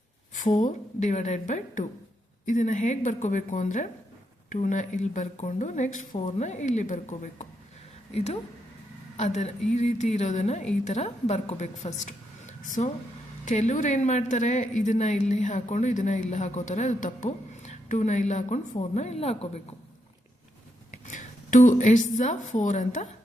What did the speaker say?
4 divided by 2. ಇದನ್ನು ಹೇಗೆ ಬರ್ಕೋಬೇಕು ಅಂದರೆ, ಟೂನ ಇಲ್ಲಿ ಬರ್ಕೊಂಡು ನೆಕ್ಸ್ಟ್ ಫೋರ್ನ ಇಲ್ಲಿ ಬರ್ಕೋಬೇಕು. ಇದು ಅದನ್ನು ಈ ರೀತಿ ಇರೋದನ್ನು ಈ ಥರ ಬರ್ಕೋಬೇಕು ಫಸ್ಟು. ಸೊ ಕೆಲವ್ರು ಏನು ಮಾಡ್ತಾರೆ, ಇದನ್ನು ಇಲ್ಲಿ ಹಾಕ್ಕೊಂಡು ಇದನ್ನು ಇಲ್ಲಿ ಹಾಕೋತಾರೆ. ಅದು ತಪ್ಪು. ಟೂನ ಇಲ್ಲಿ ಹಾಕೊಂಡು ಫೋರ್ನ ಇಲ್ಲಿ ಹಾಕೋಬೇಕು. 2 8 4 ಅಂತ.